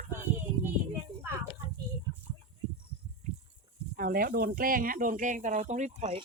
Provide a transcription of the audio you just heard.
เอาแล้วโดนแกล้งฮะโดนแกล้งแต่เราต้องรีบถอย